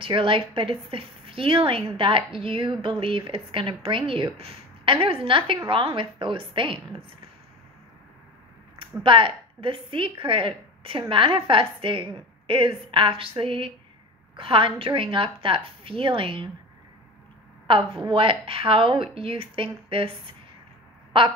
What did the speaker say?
your life, but it's the feeling that you believe it's going to bring you. And there's nothing wrong with those things. But the secret to manifesting is actually conjuring up that feeling of how you think this